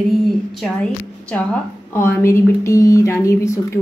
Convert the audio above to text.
मेरी चाय चाह और मेरी बिट्टी रानी भी सो के।